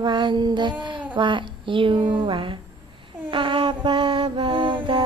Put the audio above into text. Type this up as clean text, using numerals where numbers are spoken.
Wonder what you are. Up above the